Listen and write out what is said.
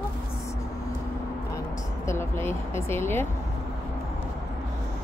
And the lovely azalea.